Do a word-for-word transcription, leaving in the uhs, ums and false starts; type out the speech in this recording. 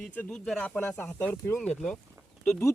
हिचं दूध जर आपण असं हातावर पिळून घेतलं तर दूध.